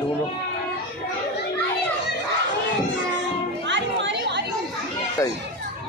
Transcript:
बोलो।